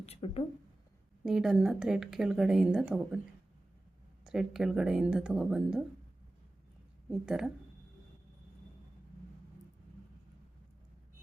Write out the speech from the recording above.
ಚುಚ್ಬಿಟ್ಟು ನೀಡಲ್ನ thread ಕೆಳಗಡೆಯಿಂದ ತೊಗೊಬನ್ನಿ. Thread ಕೆಳಗಡೆಯಿಂದ ತೊಗೊಬಂದು ಈ ಥರ.